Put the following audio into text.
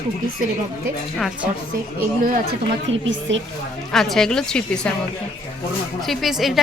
Two পিসের মধ্যে। আচ্ছা। সেট এগুলো আছে তোমার three piece set. আচ্ছা, এগুলো থ্রি পিসের মধ্যে, থ্রি পিস এটা।